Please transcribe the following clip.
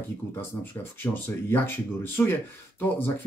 Taki kutas na przykład w książce i jak się go rysuje, to za chwilę.